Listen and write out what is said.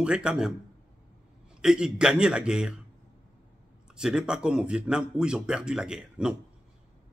Mouraient quand même. Et ils gagnaient la guerre. Ce n'est pas comme au Vietnam où ils ont perdu la guerre. Non.